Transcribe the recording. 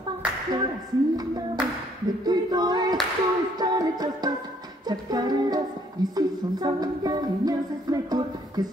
Palabras sin una voz, de tuito esto están hechas las chacareras, y si son santiagueñas es mejor que.